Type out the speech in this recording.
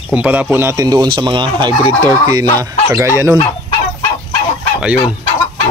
Kumpara po natin doon sa mga hybrid turkey na kagaya nun. Ayun.